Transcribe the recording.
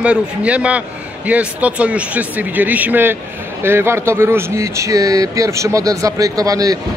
Numerów nie ma. Jest to, co już wszyscy widzieliśmy. Warto wyróżnić pierwszy model zaprojektowany